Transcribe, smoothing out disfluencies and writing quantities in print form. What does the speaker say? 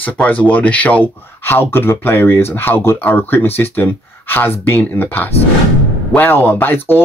Surprise the world and show how good of a player he is and how good our recruitment system has been in the past. Well, that is all.